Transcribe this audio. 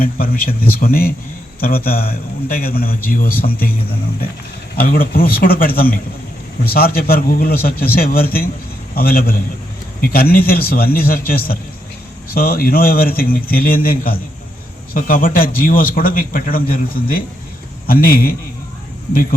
Permission తీసుకొని తర్వాత ఉంటాయి కదా మనం జియో సంథింగ్ ఏదైనా ఉంటే అవి కూడా ప్రూఫ్స్ కూడా పెడతాం మీకు. ఇప్పుడు సార్ చెప్పారు, గూగుల్లో సెర్చ్ చేస్తే ఎవ్రీథింగ్ అవైలబుల్ అని. మీకు అన్నీ తెలుసు, అన్నీ సెర్చ్ చేస్తారు. So you know everything, మీకు తెలియందేం కాదు. సో కాబట్టి ఆ జియోస్ కూడా మీకు పెట్టడం జరుగుతుంది అన్నీ మీకు.